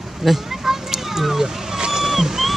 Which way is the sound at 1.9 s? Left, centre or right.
Centre.